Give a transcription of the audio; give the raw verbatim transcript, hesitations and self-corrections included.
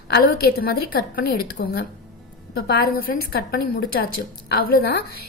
அளவுக்கு ஏற்ற மாதிரி கட் பண்ணி எடுத்துக்கோங்க. இப்போ பாருங்க ஃப்ரெண்ட்ஸ், கட் பண்ணி முடிச்சாச்சு. அவ்வளோதான்.